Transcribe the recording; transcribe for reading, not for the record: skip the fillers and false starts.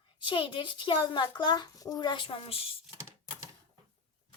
Şeydir, yazmakla uğraşmamış.